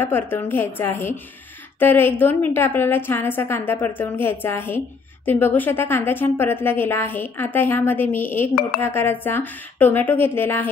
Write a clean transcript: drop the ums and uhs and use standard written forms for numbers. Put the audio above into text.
परतवून घ्यायचा आहे. तर 1-2 मिनटं आपल्याला छान असा कांदा परतवून घ्यायचा आहे. तुम्ही बघू शकता कांदा छान परतला गेला आहे. आता ह्यामध्ये मी एक मोठ्या आकाराचा टोमॅटो घेतलेला आहे.